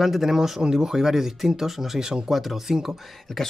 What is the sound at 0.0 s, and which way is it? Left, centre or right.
Speech, centre.